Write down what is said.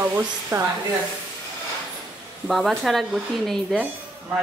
অবস্থা, বাবা ছাড়া গতি নেই দেখ।